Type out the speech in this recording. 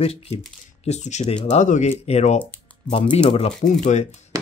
Perché? Che succedeva? Dato che ero bambino per l'appunto e